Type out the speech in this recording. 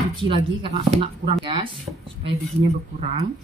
Cuci lagi karena kena kurang guys, supaya bijinya berkurang.